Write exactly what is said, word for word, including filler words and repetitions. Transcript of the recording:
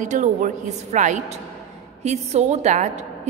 Little over his fright, he saw that.